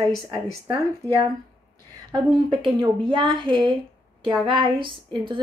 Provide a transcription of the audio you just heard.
A distancia, algún pequeño viaje que hagáis. Entonces.